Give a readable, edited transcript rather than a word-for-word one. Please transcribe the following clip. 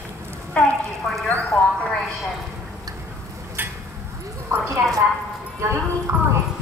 Thank you for your cooperation. こちらは代々木公園。